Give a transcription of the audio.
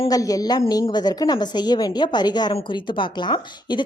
எல்லாம் நீங்குவதற்கு நம்ம செய்ய வேண்டிய பரிகாரம் குறித்து பார்க்கலாம். இது.